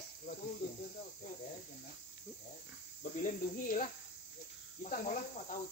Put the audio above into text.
Babilem duhi lah. Kita ngolah.